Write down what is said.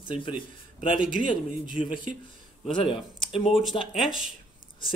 Sempre pra alegria do Mendiva aqui. Mas ali, ó, emote da Ashe.